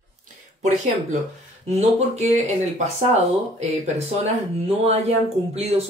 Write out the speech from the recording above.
Por ejemplo, no porque en el pasado personas no hayan cumplido su